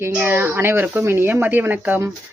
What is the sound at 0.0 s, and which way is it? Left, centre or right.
Speech, right.